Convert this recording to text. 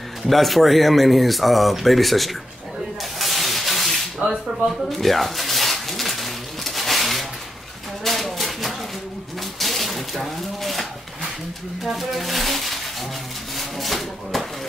That's for him and his baby sister. Oh, it's for both of them? Yeah. Can I put everything here?